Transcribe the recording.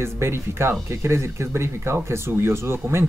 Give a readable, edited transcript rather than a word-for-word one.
Es verificado. ¿Qué quiere decir que es verificado? Que subió su documento.